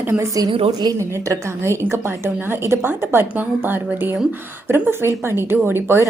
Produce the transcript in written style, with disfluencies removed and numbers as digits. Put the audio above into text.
நம்ம சீனு ரோட்லேயே நின்றுட்டு இருக்காங்க. இங்கே பார்த்தோம்னா இதை பார்த்த பத்மாவும் பார்வதியும் ரொம்ப ஃபீல் பண்ணிட்டு ஓடி போய்.